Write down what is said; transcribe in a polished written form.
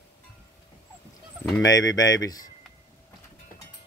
Maybe babies.